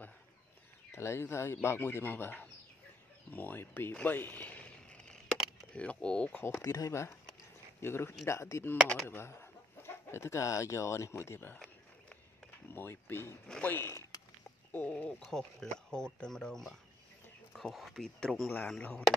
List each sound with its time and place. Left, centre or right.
0.9 s speech: left
3.9 s a sound: left
5.8 s speech: centre
6.6 s speech: left
12.7 s speech: left; by 18.4 s centre
18.7 s speech: centre